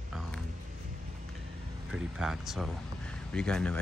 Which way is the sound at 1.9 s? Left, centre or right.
Centre.